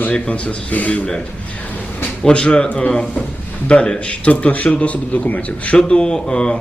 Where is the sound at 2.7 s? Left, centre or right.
Left.